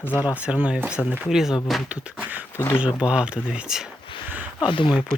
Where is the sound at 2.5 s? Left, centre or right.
Left.